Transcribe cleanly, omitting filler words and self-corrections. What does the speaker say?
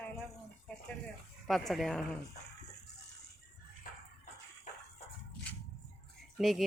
పచ్చడి. ఆహా. నీకు.